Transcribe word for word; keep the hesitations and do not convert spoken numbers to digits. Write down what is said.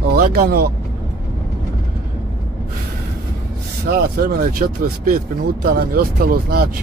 Lagano. Sat vremena i četrdeset pet minuta nam je ostalo, znači.